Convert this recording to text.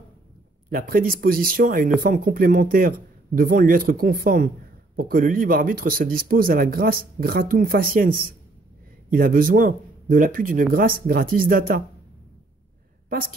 La prédisposition à une forme complémentaire devant lui être conforme pour que le libre arbitre se dispose à la grâce gratum faciens. Il a besoin de l'appui d'une grâce gratis data. Parce